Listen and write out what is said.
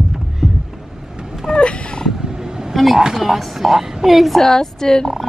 I'm exhausted. You're exhausted.